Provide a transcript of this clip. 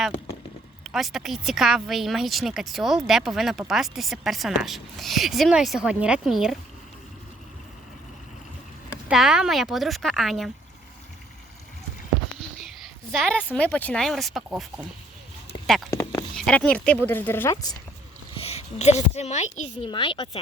Ось такий цікавий магічний котел, де повинен попастися персонаж. Зі мною сьогодні Ратмір та моя подружка Аня. Зараз ми починаємо розпаковку. Так, Ратмір, ти будеш держати. Тримай і знімай оце.